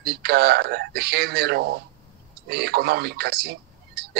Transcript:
Étnica, de género, económica, ¿sí?